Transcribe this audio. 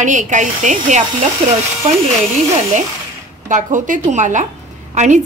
आणि एका इथे हे आपलं क्रश पण रेडी झालंय, दाखवते तुम्हाला. आणि